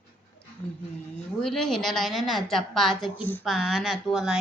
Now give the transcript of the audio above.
อือหืออุ้ยแล้วเห็นอะไรนั่นน่ะ จับปลาจะกินปลาน่ะ ตัวอะไร